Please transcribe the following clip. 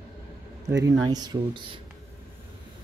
Very nice roads.